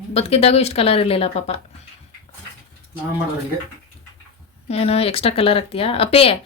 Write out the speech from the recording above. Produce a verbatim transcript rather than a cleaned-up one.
ಬದುಕಿದ್ದಾಗೂ ಇಷ್ಟು ಕಲರ್ ಇರಲಿಲ್ಲ ಪಾಪ. ನಾನು ಮಾಡೋದು. ಏನು ಎಕ್ಸ್ಟ್ರಾ ಕಲರ್ ಹಾಕ್ತೀಯಾ ಅಪ್ಪಿ?